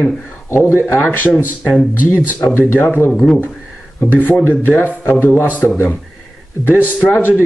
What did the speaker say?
All the actions and deeds of the Dyatlov group before the death of the last of them. This tragedy